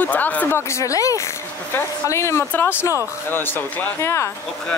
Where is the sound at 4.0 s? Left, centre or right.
Left.